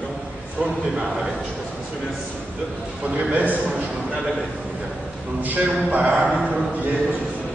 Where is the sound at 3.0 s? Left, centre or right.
Right.